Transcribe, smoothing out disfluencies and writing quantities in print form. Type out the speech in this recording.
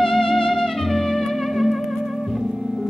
(no speech)